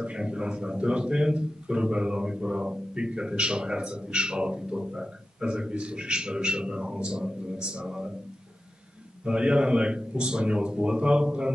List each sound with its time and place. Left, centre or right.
0.0 s a man's voice: right
9.2 s a man's voice: right